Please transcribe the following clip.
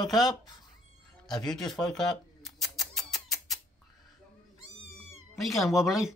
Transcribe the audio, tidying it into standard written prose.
Woke up? Have you just woke up? Where you going, Wobbly?